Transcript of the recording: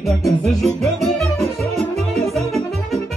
Dacă se jucăm așa,